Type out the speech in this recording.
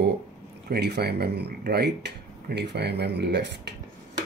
25 mm right, 25 mm left.